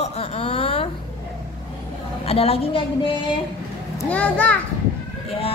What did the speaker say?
Ada lagi nggak, Gede? Ya udah. Ya.